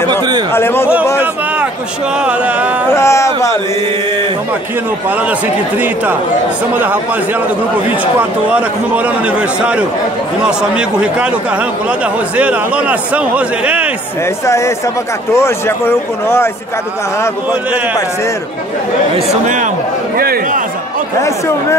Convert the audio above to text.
Alemão do Buzz. Cavaco chora. Pra valer. Estamos aqui no Parada 130, samba da rapaziada do grupo 24 Horas, comemorando o aniversário do nosso amigo Ricardo Carranco, lá da Roseira. Alô, nação roseirense! É isso aí, samba 14, já correu com nós, Ricardo Carranco, grande parceiro. É isso mesmo. E aí? É isso mesmo.